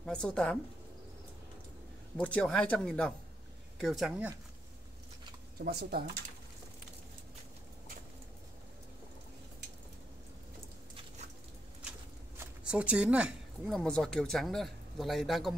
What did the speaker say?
Mã số 8, 1.200.000 đồng, kiều trắng nhá. Cho mã số 8. Số 9 này cũng là một giò kiều trắng nữa. Giò này đang có.